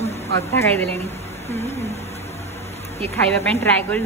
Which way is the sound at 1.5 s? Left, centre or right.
Left.